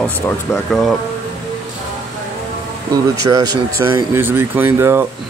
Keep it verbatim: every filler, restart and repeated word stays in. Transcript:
Starts back up. A little bit of trash in the tank, needs to be cleaned out.